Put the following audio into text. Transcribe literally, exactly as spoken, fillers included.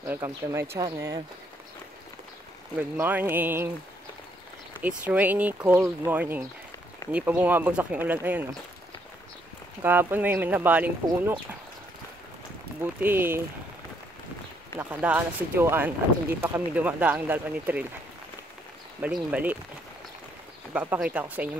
Welcome to my channel. Good morning. It's rainy, cold morning. Hindi pa bumabagsak yung ulan na yun. Oh. Kahapon may nabaling puno. Buti nakadaan na si Joanne at hindi pa kami dumadaang dalawa ni Trill. Baling-bali. Ipapakita ko sa inyo.